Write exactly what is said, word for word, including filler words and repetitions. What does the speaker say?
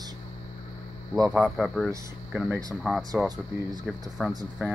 Love hot peppers. Gonna make some hot sauce with these. Give it to friends and family.